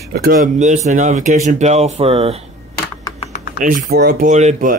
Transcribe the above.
I could have missed the notification bell for Engine 4 uploaded, but.